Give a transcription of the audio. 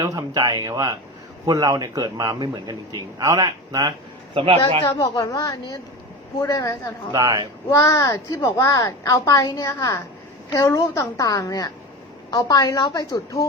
ต้องทำใจไงว่า คนเราเนี่ยเกิดมาไม่เหมือนกันจริงๆ เอาละนะสำหรับ จะบอกก่อนว่าอันนี้พูดได้ไหมอาจารย์ท็อป ได้ ว่าที่บอกว่าเอาไปเนี่ยค่ะเทวรูปต่างๆ เนี่ย เอาไปแล้วไปจุดธูป